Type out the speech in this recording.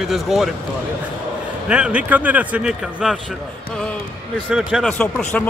Da izgovorim to, ali... Ne, nikad ne reci nikad, znaš, mi se večeras opraštamo.